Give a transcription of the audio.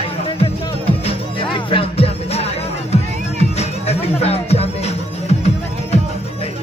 Epic fam jamming. Epic fam jamming.